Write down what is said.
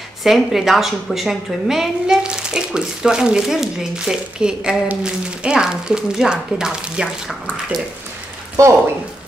Sempre da 500 ml, e questo è un detergente che funge anche da sbiancante. Poi.